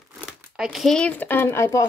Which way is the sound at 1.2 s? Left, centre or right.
Left.